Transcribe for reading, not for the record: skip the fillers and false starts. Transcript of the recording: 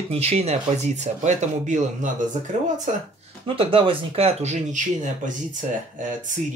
Ничейная позиция, поэтому белым надо закрываться. Но тогда возникает уже ничейная позиция Цири.